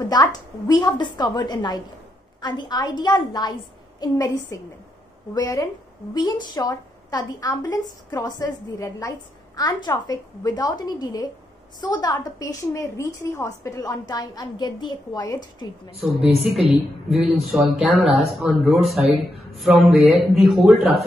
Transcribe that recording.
For that, we have discovered an idea, and the idea lies in MediSignal, wherein we ensure that the ambulance crosses the red lights and traffic without any delay so that the patient may reach the hospital on time and get the acquired treatment. So basically, we will install cameras on roadside from where the whole traffic